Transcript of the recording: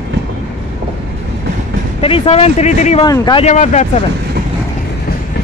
37331 Ghaziabad batch 7।